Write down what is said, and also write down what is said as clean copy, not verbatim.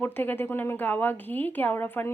উপর থেকে দেখুন আমি গাওয়া ঘি, কেওড়া পানি।